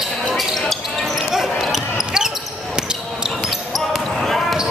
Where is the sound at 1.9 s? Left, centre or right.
Centre.